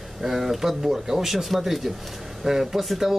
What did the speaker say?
Подборка. В общем, смотрите, после того,